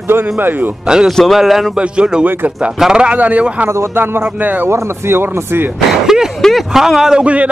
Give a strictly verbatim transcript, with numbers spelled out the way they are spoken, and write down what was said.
Dooni maayo aniga, Somaliland unbay soo dhoweyn kartaa. Qararacdan iyo waxaanad waddaan ma rabnee, warna siiya, warna siiya.